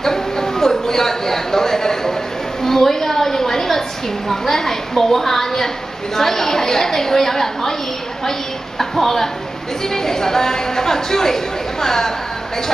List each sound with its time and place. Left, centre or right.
0.0 s a sound: centre
4.3 s a woman's voice: centre
8.7 s a woman's voice: centre